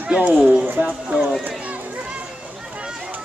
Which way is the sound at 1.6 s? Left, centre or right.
Right.